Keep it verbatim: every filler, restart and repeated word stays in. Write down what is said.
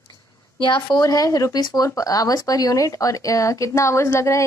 यहाँ फोर है, rupees four hours per unit, और uh, कितना आवर्स लग रहा है?